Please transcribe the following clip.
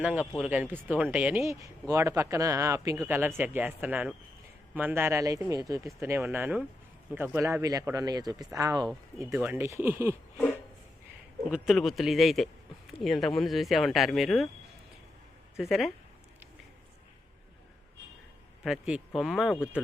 అందంగా పూలు కనిపిస్తూ ఉంటాయని గోడ పక్కన pink colour set చేస్తున్నాను. మందారాలు అయితే మీకు చూపిస్తూనే ఉన్నాను. ఇంకా గులాబీలు ఎక్కడ ఉన్నాయో చూపిస్తా. ఇదిగోండి గుత్తులు గుత్తులు. ఇదైతే ఇది ఇంతకుముందు చూసే ఉంటారు మీరు, చూసారా? ప్రతి కొమ్మ గుత్తులు.